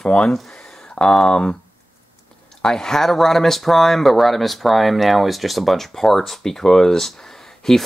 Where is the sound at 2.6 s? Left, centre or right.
Centre.